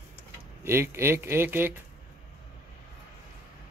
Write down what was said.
एक एक एक एक।